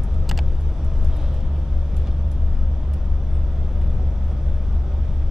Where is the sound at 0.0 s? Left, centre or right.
Centre.